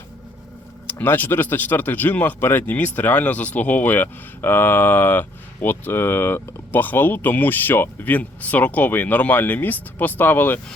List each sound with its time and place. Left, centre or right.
0.9 s speech: left